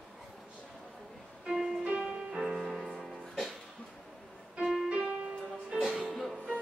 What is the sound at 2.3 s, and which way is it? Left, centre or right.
Music, centre.